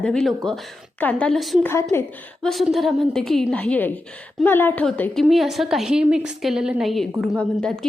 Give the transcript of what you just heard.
लोक कांदा लसूण खात नाहीत. वसुंधरा म्हणते की नाही आई, मला आठवतंय की मी असं काहीही मिक्स केलेलं नाही आहे. गुरुमा म्हणतात की.